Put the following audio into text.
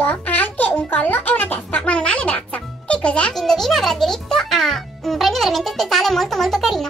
Ha anche un collo e una testa, ma non ha le braccia. Che cos'è? Chi indovina avrà diritto a un premio veramente speciale molto molto carino.